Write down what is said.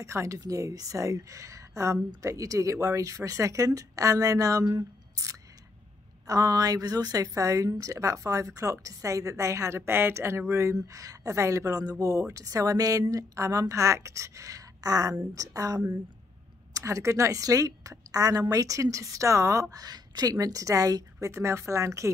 I kind of knew. So, but you do get worried for a second. And then I was also phoned about 5 o'clock to say that they had a bed and a room available on the ward. So I'm in, I'm unpacked, and had a good night's sleep, and I'm waiting to start treatment today with the Melphalan chemo.